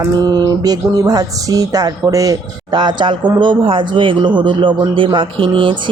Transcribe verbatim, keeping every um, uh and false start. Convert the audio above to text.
আমি বেগুনি ভাজছি, তারপরে তা চাল কুমড়োও ভাজবো। এগুলো হলুদ লবণ দিয়ে মাখিয়ে নিয়েছি।